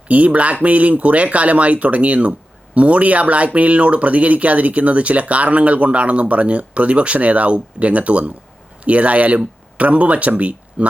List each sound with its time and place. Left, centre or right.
0.1 s speech: right